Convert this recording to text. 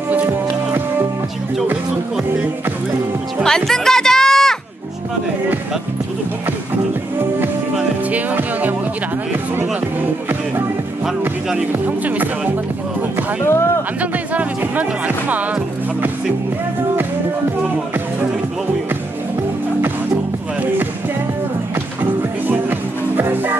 보지 뭐. 지금 저 왼손 거 어때? 저 왼손 거 지금. 완등 가자! 심하네. 저도 평균 좀 심하네. 재용이 형이 뭐 일 안 하기로 소문나고. 이게 발을 올리자니 형 좀 있으면 뭔가 되겠네. 암장 다닌 사람이 불만 좀 많더만. 바로 녹색. 저기 좋아 보이거든요. 아, 저거부터 가야 돼.